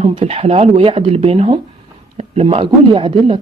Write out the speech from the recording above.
في الحلال ويعدل بينهم. لما أقول يعدل.